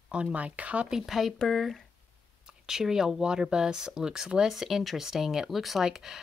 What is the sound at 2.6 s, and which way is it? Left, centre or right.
Speech, centre.